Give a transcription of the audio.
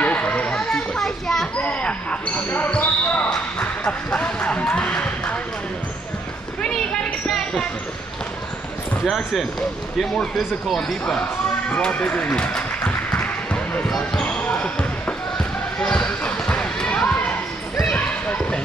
I don't know how to shoot like this. Queenie, you gotta get back. Jackson, get more physical on defense. He's a lot bigger than you.